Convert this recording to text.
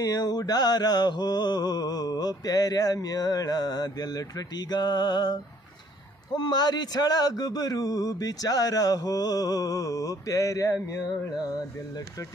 उडारा हो प्यारा म्याणा दिल टूटीगा। हो मारी छड़ा गुबरू बेचारा हो प्यारा म्याणा दिल टूटी।